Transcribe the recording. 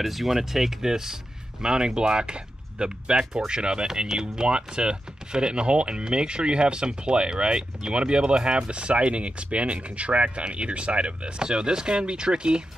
Is you want to take this mounting block, the back portion of it, and you want to fit it in the hole and make sure you have some play, right? You want to be able to have the siding expand and contract on either side of this. So this can be tricky.